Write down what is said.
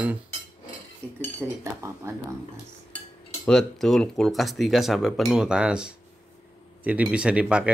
Itu cerita papa doang, Tas. Betul, kulkas 3 sampai penuh, Tas. Jadi bisa dipakai.